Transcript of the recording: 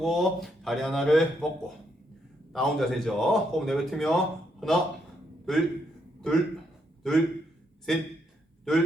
다리 하나를 뻗고 다운 자세죠. 호흡 내뱉으며 하나, 둘, 둘, 둘, 셋, 둘.